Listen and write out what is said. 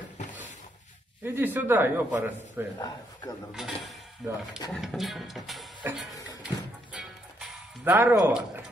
Иди сюда, ёпарасоте. В кадр, да? Да. Здорово.